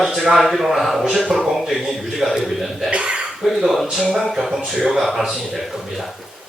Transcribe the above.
제가 알기로는 한 50% 공정이 유지가 되고 있는데 거기도 엄청난 교통 수요가 발생이 될 겁니다.